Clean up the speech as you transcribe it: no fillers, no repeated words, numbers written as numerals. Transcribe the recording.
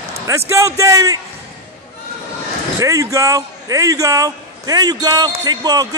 Let's go, David. There you go. There you go. There you go. Kick ball. Good.